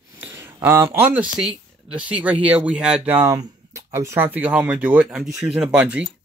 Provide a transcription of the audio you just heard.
On the seat right here, we had, I was trying to figure out how I'm going to do it. I'm just using a bungee.